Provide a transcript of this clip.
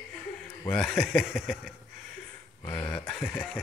Ouais. Ouais.